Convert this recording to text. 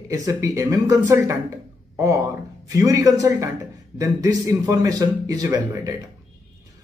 SAP MM consultant or Fiori consultant, then this information is evaluated.